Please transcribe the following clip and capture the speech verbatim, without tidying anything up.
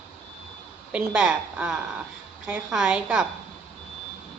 เป็นแบบอ่าคล้ายๆกับ